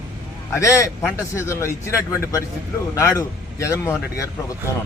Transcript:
అదే పంట సీజన్లో ఇచ్చినటువంటి పరిస్థితులు నాడు జగన్మోహన్ రెడ్డి గారి ప్రభుత్వంలో.